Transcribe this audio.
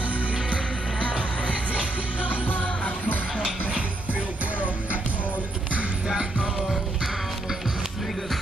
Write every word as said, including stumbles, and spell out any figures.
I come from the real world. I call it the T dot O. Niggas.